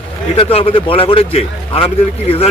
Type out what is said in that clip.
এটা তো আমাদের বলাগড়ের যে আগামী দিনে কি রেজাল্ট।